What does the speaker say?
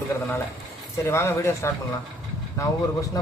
கொடுக்கறதுனால. சரி வாங்க, வீடியோ ஸ்டார்ட் பண்ணலாம். நான் ஒவ்வொரு கொஸ்டினாக.